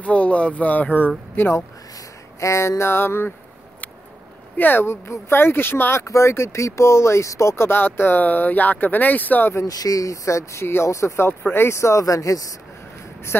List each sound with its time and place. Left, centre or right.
0.0 s speech: centre
2.4 s speech: left
4.6 s speech: left
6.0 s speech: left
9.7 s speech: left